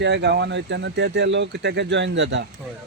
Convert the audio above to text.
त्या गांवान वयता तेन्ना ते ते लोक ताका जॉयन जाता.